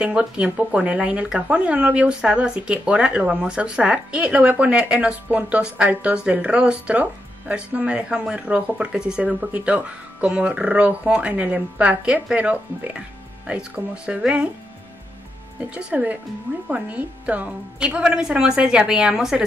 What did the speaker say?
Tengo tiempo con él ahí en el cajón y no lo había usado, así que ahora lo vamos a usar. Y lo voy a poner en los puntos altos del rostro. A ver si no me deja muy rojo, porque sí se ve un poquito como rojo en el empaque, pero vean, ahí es como se ve. De hecho se ve muy bonito. Y pues bueno, mis hermosas, ya veamos el